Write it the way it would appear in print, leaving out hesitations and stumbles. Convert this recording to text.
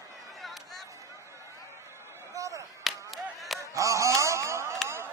ہاں ہاں۔